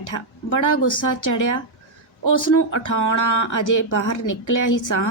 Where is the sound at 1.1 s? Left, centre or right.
Left.